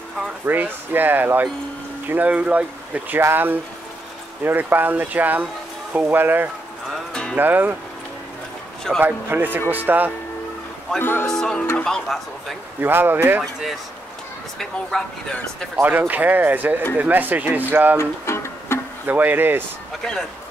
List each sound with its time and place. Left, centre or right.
0.5 s speech: right
3.2 s speech: right
9.0 s speech: right
11.0 s speech: left
11.2 s speech: centre
12.8 s speech: right
13.4 s speech: centre
14.6 s speech: centre
16.1 s speech: right
17.9 s music: left
19.0 s speech: right